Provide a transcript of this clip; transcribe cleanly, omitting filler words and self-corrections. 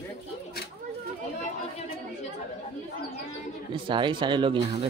ये सारे के सारे लोग यहाँ पे।